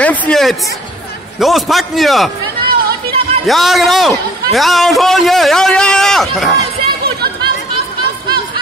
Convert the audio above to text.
Kämpfen jetzt! Los, packen wir! Ja, genau! Ja, und holen hier! Ja, ja, ja! Sehr gut, und raus, raus, raus, raus!